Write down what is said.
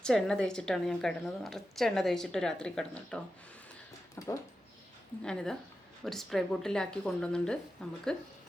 എണ്ണ തേച്ചിട്ടാണ് ഞാൻ കിടന്നത്. നിറച്ച് എണ്ണ തേച്ചിട്ട് രാത്രി കിടന്നു കേട്ടോ. അപ്പോൾ ഞാനിതാ ഒരു സ്പ്രേ ബോട്ടിലാക്കി കൊണ്ടുവന്നിട്ടുണ്ട്. നമുക്ക്.